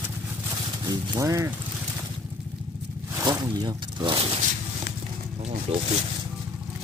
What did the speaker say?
Im quá. Có con gì không? Rồi. Có con chuột luôn.